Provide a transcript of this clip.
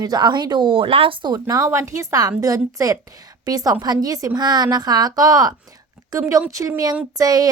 จะเอาให้ดูล่าสุดเนาะวันที่ 3 เดือน 7 ปี 2025 นะคะ ก็ กึมยงชิลเมียงเจ